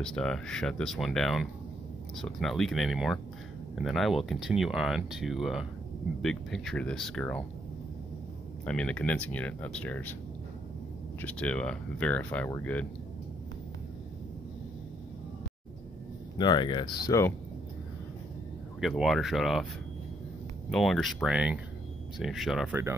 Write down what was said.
Just shut this one down so it's not leaking anymore. And then I will continue on to big picture this girl. I mean the condensing unit upstairs, just to verify we're good. Alright guys, so we got the water shut off. No longer spraying. See, shut off right down.